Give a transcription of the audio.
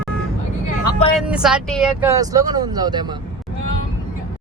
बाकी काय? आपण साठी एक स्लोगन होऊन जाऊ द्या मग.